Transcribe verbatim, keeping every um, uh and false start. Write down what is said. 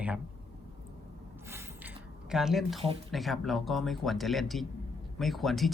ครับ การเล่นทบนะครับเราก็ไม่ควรจะเล่นที่ไม่ควรที่